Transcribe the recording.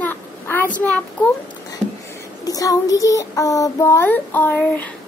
आज मैं आपको दिखाऊंगी कि बॉल और।